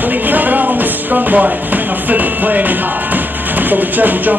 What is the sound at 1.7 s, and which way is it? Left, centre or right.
Speech, right.